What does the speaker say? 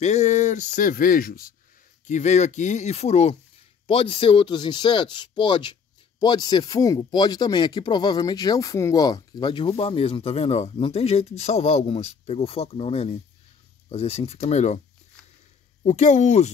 Percevejos, que veio aqui e furou. Pode ser outros insetos? Pode. Pode ser fungo? Pode também. Aqui provavelmente já é um fungo, ó, que vai derrubar mesmo, tá vendo, ó? Não tem jeito de salvar algumas. Pegou foco? Não, né, Aline? Fazer assim que fica melhor. O que eu uso?